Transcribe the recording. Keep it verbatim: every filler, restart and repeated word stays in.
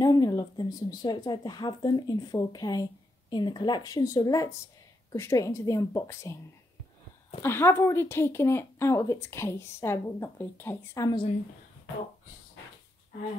Know I'm going to love them, so I'm so excited to have them in four K in the collection. So let's go straight into the unboxing. I have already taken it out of its case, uh, well, not really case, Amazon box. Uh,